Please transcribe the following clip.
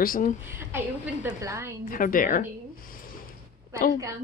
And I opened the blinds. How dare. Morning. Oh. Welcome.